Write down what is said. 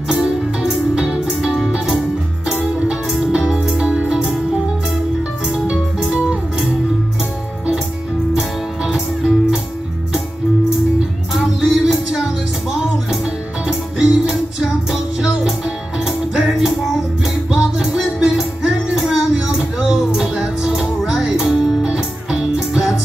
I'm leaving town this morning, leaving town for sure. Then you won't be bothered with me hanging round your door. That's all right. That's